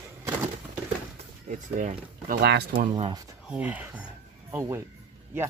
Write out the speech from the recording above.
It's there. The last one left. Holy crap. Oh, wait. Yeah.